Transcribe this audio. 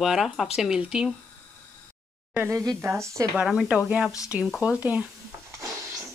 दोबारा आपसे मिलती हूँ। चले जी, 10 से 12 मिनट हो गए, अब स्टीम खोलते हैं।